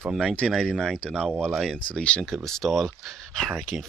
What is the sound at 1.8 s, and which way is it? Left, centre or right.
Speech, centre.